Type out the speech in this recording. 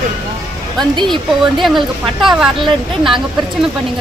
வந்து இப்போ வந்து எங்களுக்கு பட்டா வரலன்ட்டு நாங்கள் பிரச்சனை பண்ணிங்க.